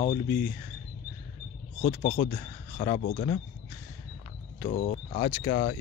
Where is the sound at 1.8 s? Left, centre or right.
Left.